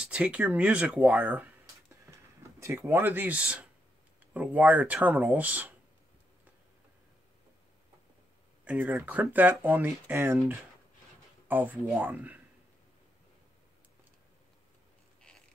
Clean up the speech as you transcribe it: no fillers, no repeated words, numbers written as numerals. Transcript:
Take your music wire, take one of these little wire terminals, and you're going to crimp that on the end of one.